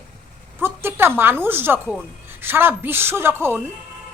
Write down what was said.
প্রত্যেকটা মানুষ যখন, সারা বিশ্ব যখন।